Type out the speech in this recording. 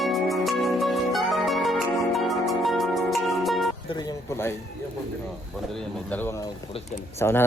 Ito rin yung tulay. Boundary yan, may dalawang pulis yan. Sa unahan.